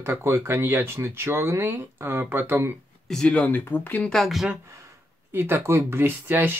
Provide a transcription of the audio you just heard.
Такой коньячно-черный, потом зеленый пупкин также. И такой блестящий.